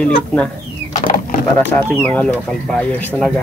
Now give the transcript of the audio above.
Maliliit na para sa ating mga local buyers na.